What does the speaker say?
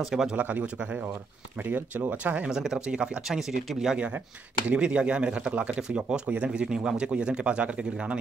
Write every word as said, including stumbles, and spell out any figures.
उसके बाद झोला खाली हो चुका है और मटेरियल चलो अच्छा है। अमेजन की तरफ से ये काफ़ी अच्छा इनिशिएटिव लिया गया है कि डिलीवरी दिया गया है मेरे घर तक ला करके free of cost, कोई एजेंट विजिट नहीं हुआ, मुझे कोई एजेंट के पास जा करके गिड़गिड़ाना नहीं।